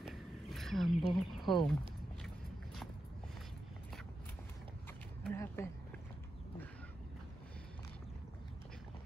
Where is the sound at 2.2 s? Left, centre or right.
Centre.